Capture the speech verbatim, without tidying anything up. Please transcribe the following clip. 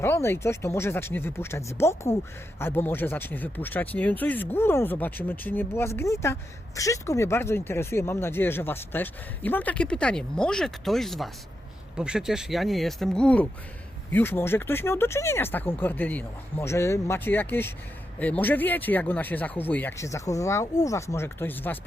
I coś, to może zacznie wypuszczać z boku, albo może zacznie wypuszczać, nie wiem, coś z górą, zobaczymy, czy nie była zgnita. Wszystko mnie bardzo interesuje, mam nadzieję, że Was też. I mam takie pytanie, może ktoś z Was, bo przecież ja nie jestem guru, już może ktoś miał do czynienia z taką kordeliną, może macie jakieś, może wiecie, jak ona się zachowuje, jak się zachowywała u Was, może ktoś z Was